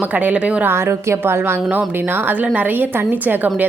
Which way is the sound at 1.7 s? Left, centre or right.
Right.